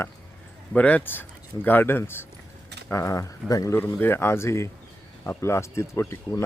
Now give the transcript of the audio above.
बऱ्याच गार्डन्स बँगलोरमध्ये आजही आपलं अस्तित्व टिकवून.